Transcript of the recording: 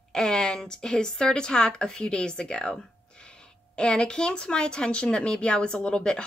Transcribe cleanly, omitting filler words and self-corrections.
And his third attack a few days ago. And it came to my attention that maybe I was a little bit